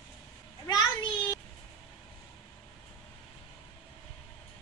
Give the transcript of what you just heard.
Brownie.